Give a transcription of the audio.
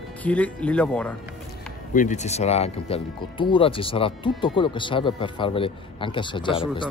Chi li lavora. Quindi ci sarà anche un piano di cottura, ci sarà tutto quello che serve per farveli anche assaggiare.